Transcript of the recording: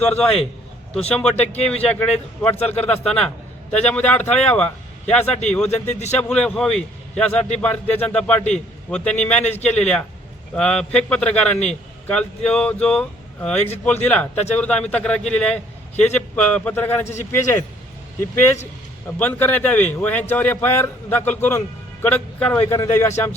जो आहे तो 100% विजयाकडे वाटचाल करत असताना त्याच्यामध्ये अडथळा यावा यासाठी व जनतेची दिशाभूल व्हावी यासाठी भारतीय जनता पार्टी व त्यांनी मॅनेज केलेल्या फेक पत्रकारांनी काल तो जो एक्झिट पोल दिला, त्याच्याविरुद्ध आम्ही तक्रार केलेली आहे. हे जे पत्रकारांचे जे पेज आहेत, ही पेज बंद करण्यात यावे व ह्यांच्यावर FIR दाखल करून कडक कारवाई करण्यात यावी अशी आमची.